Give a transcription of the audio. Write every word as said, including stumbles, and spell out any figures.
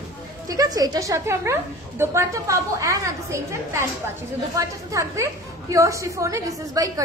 ঠিক আছে? এটার সাথে আমরা দোপাট্টা পাবো and at the same time pant পাচ্ছি। তো দোপাট্টাটা থাকবে পিওর শিফনে। This is by.